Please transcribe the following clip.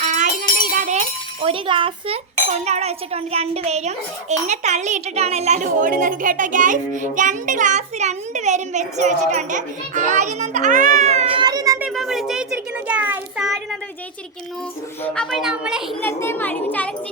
ആര്യനന്ദ ഇതാതെ ഒരു ഗ്ലാസ് കൊണ്ട് അവിടെ വെച്ചിട്ടുണ്ട്. രണ്ടുപേരും എന്നെ തള്ളിയിട്ടിട്ടാണ് എല്ലാവരും ഓടുന്നത് കേട്ടോ ഗൈസ്. രണ്ട് ഗ്ലാസ് രണ്ടുപേരും വെച്ചിട്ടുണ്ട്. ആര്യനന്ദ ഇപ്പൊ വിജയിച്ചിരിക്കുന്നു ഗൈസ്. ആര്യനന്ദ വിജയിച്ചിരിക്കുന്നു. അപ്പോൾ നമ്മളെ ഇന്നത്തെ മഴ ചലഞ്ച്.